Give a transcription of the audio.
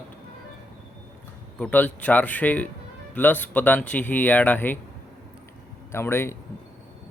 Total 400+ पदांची ही add आहे. त्यामुळे.